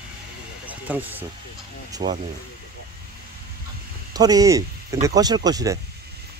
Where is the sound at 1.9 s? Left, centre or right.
Centre.